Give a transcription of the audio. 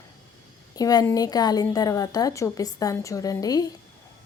ఇవన్నీ కాలిన తర్వాత చూపిస్తాను చూడండి.